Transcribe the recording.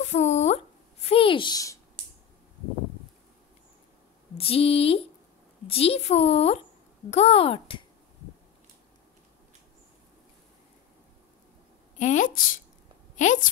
For fish. G, G for goat. H, H.